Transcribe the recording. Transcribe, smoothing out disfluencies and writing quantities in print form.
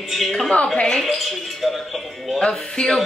Come on, Paige. A few.